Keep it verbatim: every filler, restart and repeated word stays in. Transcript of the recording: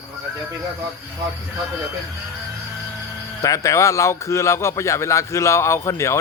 ไข่เจียวเป็นก็ทอดทอดทอดข้าวเหนียวเป็น แต่แต่ว่าเราคือเราก็ประหยัดเวลาคือเราเอาข้าวเหนียว